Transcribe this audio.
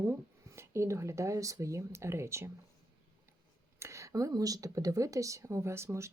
І доглядаю свої речі. Ви можете подивитись, у вас можуть.